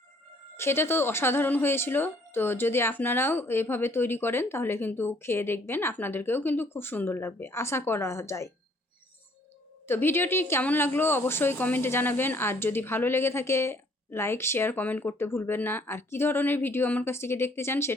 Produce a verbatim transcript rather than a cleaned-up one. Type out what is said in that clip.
খেতে তো অসাধারণ হয়েছিল। তো যদি আপনারাও এভাবে তৈরি করেন তাহলে কিন্তু খেয়ে দেখবেন, আপনাদেরকেও কিন্তু খুব সুন্দর লাগবে আশা করা যায়। তো ভিডিওটি কেমন লাগলো অবশ্যই কমেন্টে জানাবেন, আর যদি ভালো লেগে থাকে like, share, comment করতে ভুলবেন না। আর কী ধরনের ভিডিও আমার কাছ থেকে দেখতে চান সেটা।